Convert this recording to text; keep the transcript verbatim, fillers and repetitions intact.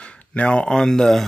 Now on the